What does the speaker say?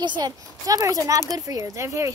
I said, strawberries are not good for you. They're very